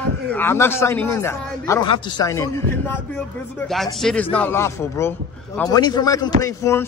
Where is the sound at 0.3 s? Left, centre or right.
Centre.